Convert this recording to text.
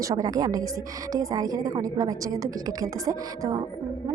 সবার আগে আমরা গেছি, ঠিক আছে। আর এখানে দেখো অনেকগুলো বাচ্চা কিন্তু ক্রিকেট খেলতেছে। তো।